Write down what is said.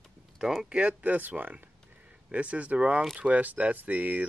Don't get this one. This is the wrong twist. That's the